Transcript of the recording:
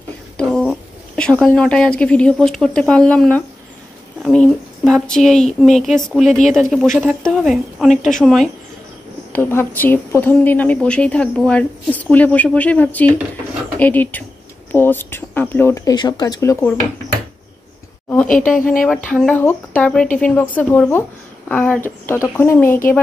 তো সকাল 9টায় আজকে ভিডিও পোস্ট করতে পারলাম না। আমি ভাবছি এই মেয়েকে স্কুলে দিয়ে তো আজকে বসে থাকতে হবে অনেকটা সময়, তো ভাবছি প্রথম দিন আমি বসেই থাকবো, আর স্কুলে বসে বসেই ভাবছি edit, post, upload এইসব কাজগুলো করব। তো এটা এখানে এবার ঠান্ডা হোক, তারপরে টিফিন বক্সে ভরবো। আর ততক্ষণে মেয়েকে এবার